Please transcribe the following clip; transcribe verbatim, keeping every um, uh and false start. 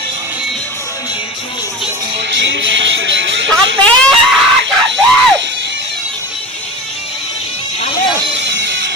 Kape! Kape!